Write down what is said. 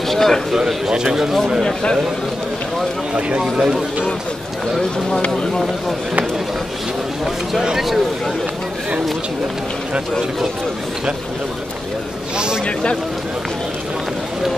Geçen gördüm. Aşağı.